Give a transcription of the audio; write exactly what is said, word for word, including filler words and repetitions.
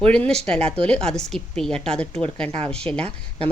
ഉഴുന്ന് ഇഷ്ടമല്ലാത്തവർ അത് സ്കിപ്പ് ചെയ്യുക കേട്ടോ, അത് ഇട്ട് കൊടുക്കേണ്ട ആവശ്യമില്ല.